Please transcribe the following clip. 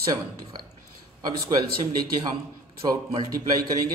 75। अब इसको एलसीएम लेके हम थ्रू आउट मल्टीप्लाई करेंगे।